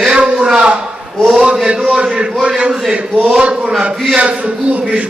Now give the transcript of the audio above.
Eura, ovdje dođeš, bolje uzeti korpu na pijacu, kupiš.